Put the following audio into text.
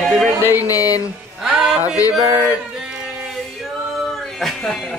Happy birthday, Nin! Happy birthday, Yuri!